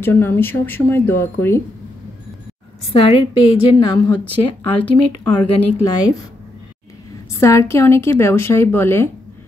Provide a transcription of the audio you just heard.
জন্য আমি সব সময় দোয়া করি। স্যারের পেজের নাম হচ্ছে ultimate organic life. স্যারকে অনেকে ব্যবসায়ী বলে।